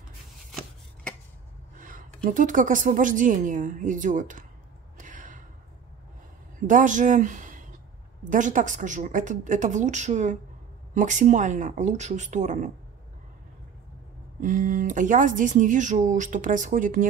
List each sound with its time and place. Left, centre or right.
1.8 s a sound: right
2.2 s speech: right
4.9 s gasp: right
6.7 s speech: right
14.4 s speech: right